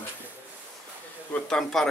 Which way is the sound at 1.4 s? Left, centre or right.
Centre.